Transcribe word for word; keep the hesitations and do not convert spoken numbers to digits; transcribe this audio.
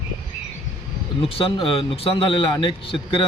नुकसान अ, नुकसान झालेलं आहे. अनेक शेतकऱ्यांचं.